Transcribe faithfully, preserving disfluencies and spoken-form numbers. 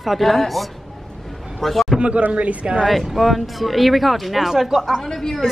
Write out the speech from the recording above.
Fabulous. Uh, Oh my god, I'm really scared. Right, one, two. Are you recording now? Also, I've got. None of you are.